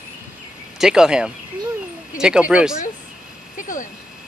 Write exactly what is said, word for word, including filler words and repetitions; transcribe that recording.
Tickle him. Tickle Can you tickle Bruce. Bruce? Tickle him.